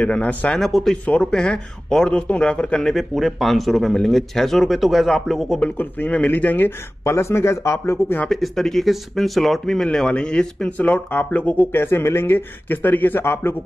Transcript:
रहना है। Sign up होते ही 100 रुपए हैं और दोस्तों रेफर करने पे पूरे 500 रुपए मिलेंगे। 600 रुपए तो गाइस आप लोगों को बिल्कुल फ्री में मिल ही जाएंगे। प्लस में गाइस आप लोगों को यहाँ पे इस तरीके के स्पिन स्लॉट भी मिलने वाले हैं। ये स्पिन स्लॉट आप लोगों को कैसे मिलेंगे, किस तरीके से आप लोगों